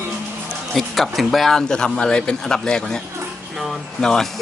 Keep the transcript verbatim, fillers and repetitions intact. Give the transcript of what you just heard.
นี่กลับถึงบ้านจะทำอะไรเป็นอันดับแรกวะเนี่ย นอน นอน